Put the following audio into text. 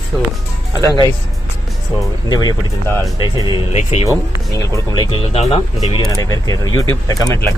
So அதான் guys. So இந்த video பிடித்திருந்தால் தயவுசெய்து லைக் செய்வோம். நீங்கள் கொடுக்கும் லைக்குகளால் தான் இந்த வீடியோ நிறைய பேருக்கு யூடியூப் ரெக்கமெண்ட்ல.